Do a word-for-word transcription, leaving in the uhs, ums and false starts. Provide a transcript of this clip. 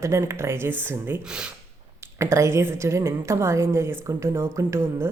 ఎత్తడానికి ట్రై చేస్తుంది. ట్రై చేసి చూడండి ఎంత బాగా ఎంజాయ్ చేసుకుంటూ నవ్వుకుంటూ ఉందో.